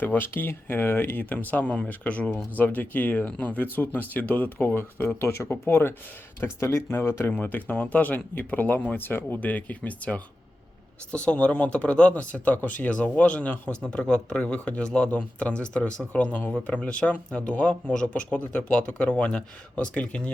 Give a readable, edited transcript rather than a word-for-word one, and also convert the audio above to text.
Важкі, і тим самим, я ж кажу, завдяки, ну, відсутності додаткових точок опори, текстоліт не витримує тих навантажень і проламується у деяких місцях. Стосовно ремонтопридатності також є зауваження. Ось, наприклад, при виході з ладу транзисторів синхронного випрямляча дуга може пошкодити плату керування, оскільки